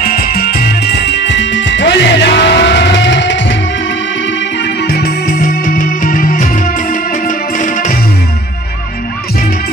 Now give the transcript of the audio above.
बोले ना।